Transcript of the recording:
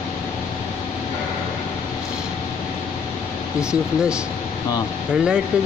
ECU flash. हाँ। Headlight पे।